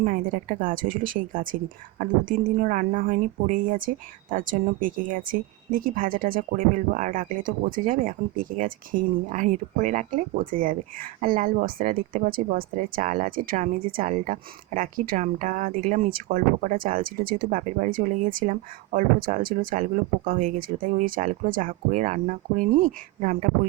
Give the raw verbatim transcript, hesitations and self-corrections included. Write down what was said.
মায়েদের একটা গাছ হয়েছিল, সেই গাছেরই। আর দু তিন দিনও রান্না হয়নি, পড়েই আছে, তার জন্য পেকে গেছে। দেখি ভাজা টাজা করে ফেলবো, আর রাখলে তো পচে যাবে, এখন পেকে গেছে খেয়ে নিই, আর এর উপরে রাখলে পচে যাবে। আর লাল বস্তাটা দেখতে পাচ্ছি, বস্তায় চাল আছে। ড্রামে যে চালটা রাখি, ড্রামটা দেখলাম নিচে অল্প কটা চাল ছিল, যেহেতু বাপের বাড়ি চলে গিয়েছিলাম অল্প চাল ছিল, চালগুলো পোকা হয়ে গেছিলো, তাই ওই চালগুলো যা করে রান্না করে নিয়ে ড্রামটা।